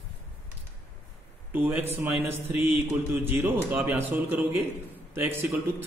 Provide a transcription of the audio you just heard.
2x minus 3 equal to 0। तो आप यहां सोल्व करोगे तो x equal to